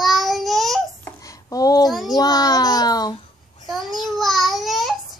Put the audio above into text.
Iguales. Oh, wow. Son iguales.